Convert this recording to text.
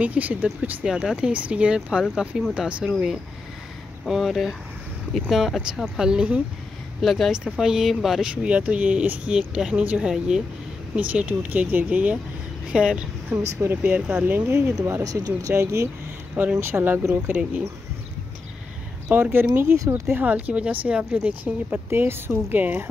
की शिद्दत कुछ ज़्यादा थी, इसलिए फल काफ़ी मुतासर हुए हैं और इतना अच्छा फल नहीं लगा इस दफ़ा। ये बारिश हुई है तो ये इसकी एक टहनी जो है ये नीचे टूट के गिर गई है। खैर हम इसको रिपेयर कर लेंगे, ये दोबारा से जुड़ जाएगी और इंशाल्लाह ग्रो करेगी। और गर्मी की सूरत हाल की वजह से आप ये देखें ये पत्ते सूख गए हैं।